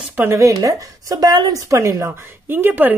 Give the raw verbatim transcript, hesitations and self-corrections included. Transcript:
பண்ணவே இல்லை. So balance பண்ணிடலாம். இங்க பாருங்க.